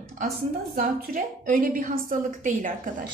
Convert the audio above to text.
Aslında zatürre öyle bir hastalık değil arkadaşlar.